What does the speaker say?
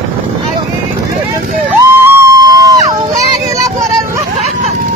Aquí. ¡Un águila por el mar!